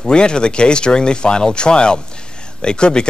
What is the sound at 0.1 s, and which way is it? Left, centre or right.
Speech, left.